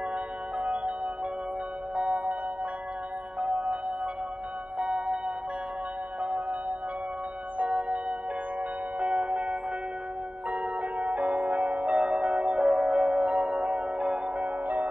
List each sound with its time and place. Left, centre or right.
0.6 s music: right
3.3 s music: right
7.5 s music: right
9.0 s singing bowl: right
10.5 s music: right
12.0 s singing bowl: right